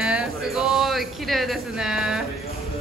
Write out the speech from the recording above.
すごい綺麗ですね。